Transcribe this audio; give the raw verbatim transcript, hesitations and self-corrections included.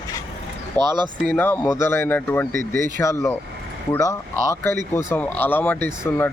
పాలస్తీనా మొదలైనటువంటి దేశాల్లో కూడా ఆకలి కోసం అలమటిస్తున్న.